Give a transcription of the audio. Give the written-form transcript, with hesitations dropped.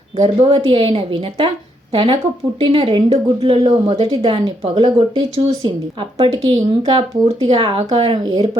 గర్భవతి అయిన వినత తనకు పుట్టిన రెండు గుడ్లలో మొదటి దాన్ని పగులగొట్టి చూసింది. అప్పటికి ఇంకా పూర్తిగా ఆకారం ఏర్పడి.